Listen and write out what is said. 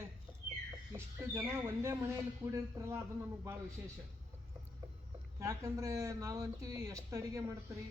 ಇಷ್ಟು ಜನ ಒಂದೇ ಮನೆಯಲ್ಲಿ ಕೂಡಿರ್ತಾರಲ್ಲ, ಅದು ನಮಗೆ ಭಾಳ ವಿಶೇಷ. ಯಾಕಂದರೆ ನಾವು ಅಂತೀವಿ, ಎಷ್ಟು ಅಡುಗೆ ಮಾಡ್ತೀರಿ.